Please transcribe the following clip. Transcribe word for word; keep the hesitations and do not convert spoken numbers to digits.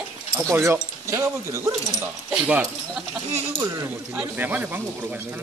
섞어 올려. 제가 보기에는 그래 본다. 출발. 이- 이걸 내만의 방법으로 그냥 하는.